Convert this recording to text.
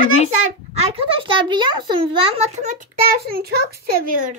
Arkadaşlar biliyor musunuz, ben matematik dersini çok seviyorum.